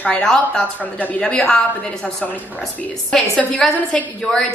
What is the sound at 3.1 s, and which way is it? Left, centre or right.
Speech, centre.